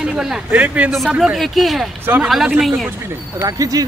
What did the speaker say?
नहीं बोलना है। एक भी हिंदू सब लोग एक ही है, सब अलग नहीं है। कुछ भी नहीं। राखी जी।